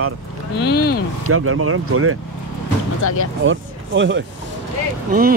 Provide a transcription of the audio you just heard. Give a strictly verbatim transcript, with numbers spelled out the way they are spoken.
हम्म क्या गर्मा गर्म छोले, मजा आ गया। और ओए होए।